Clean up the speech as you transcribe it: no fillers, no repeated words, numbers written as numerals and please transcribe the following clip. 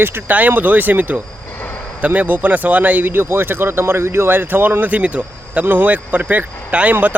Best time જ હોય છે મિત્રો. તમે બપોરના સવારના એ વિડીયો પોસ્ટ કરો, તમારો વિડીયો વાયરલ થવાનો નથી મિત્રો. તમને હું એક પરફેક્ટ ટાઈમ બતાવું.